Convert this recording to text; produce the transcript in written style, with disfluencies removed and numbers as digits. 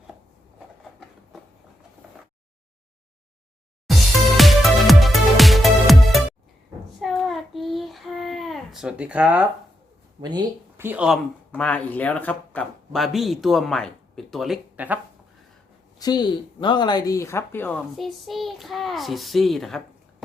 สวัสดีค่ะ สวัสดีครับ วันนี้พี่ออมมาอีกแล้วนะครับ กับบาร์บี้ตัวใหม่เป็นตัวเล็กนะครับ ชื่อน้องอะไรดีครับพี่ออม ซิซี่ค่ะ ซีซี่นะครับ